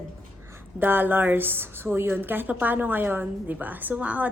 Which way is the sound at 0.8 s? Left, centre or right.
Right.